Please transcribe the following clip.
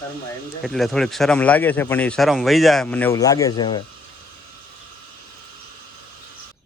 એટલે થોડીક શરમ લાગે છે, પણ એ શરમ વહી જાય મને એવું લાગે છે હવે.